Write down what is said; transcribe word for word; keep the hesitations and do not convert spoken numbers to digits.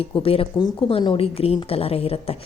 ಕುಬೇರ ಕುಂಕುಮ ನೋಡಿ ಗ್ರೀನ್ ಕಲರೇ ಇರುತ್ತೆ.